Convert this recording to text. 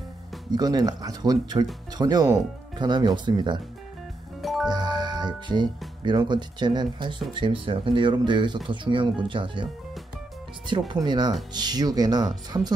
이거는 전혀 변함이 없습니다. 야, 역시 밀원 콘텐츠는 할수록 재밌어요. 근데 여러분들 여기서 더 중요한 건 뭔지 아세요? 스티로폼이나 지우개나 삼선.